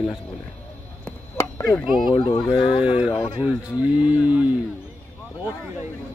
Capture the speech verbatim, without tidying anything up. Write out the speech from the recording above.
Last ball है। वो bold हो गए राहुल जी।